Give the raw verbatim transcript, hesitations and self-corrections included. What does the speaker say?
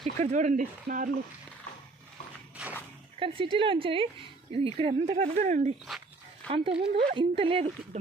ఇక్కడ చూడండి నార్లు. కానీ సిటీలో నుంచి ఇది ఇక్కడ ఎంత పెద్దదండి, అంతకుముందు ఇంత లేదు.